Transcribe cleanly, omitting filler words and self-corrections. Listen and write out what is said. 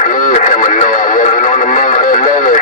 Last time I know I wasn't on the mall that last.